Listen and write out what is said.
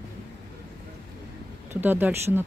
Туда дальше на